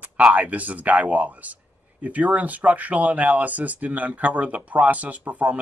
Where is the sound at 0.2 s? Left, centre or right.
Right.